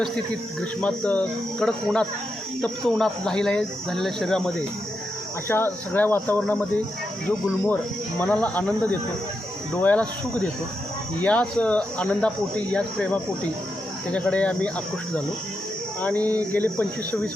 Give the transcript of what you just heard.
परिस्थितीत ग्रीष्मात कडक उन्हात, तप्त उन्हात लाही लाही झालेल्या शरीरामध्ये, अशा सगळ्या वातावरणामध्ये जो गुलमोहर मनाला आनंद देतो, डोळ्याला सुख देतो, याच आनंदापोटी, याच प्रेमापोटी त्याच्याकडे आम्ही आकृष्ट झालो आणि गेले 25-26.